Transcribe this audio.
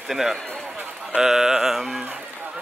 Den her.